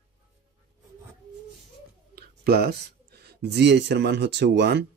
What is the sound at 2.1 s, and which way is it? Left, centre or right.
Speech, right.